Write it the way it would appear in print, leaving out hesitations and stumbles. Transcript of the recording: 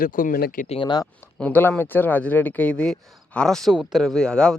இருக்கும் என கேட்டிங்கன்னா, முதலமைச்சர் அதிரடி கைது, அரசு உத்தரவு. அதாவது.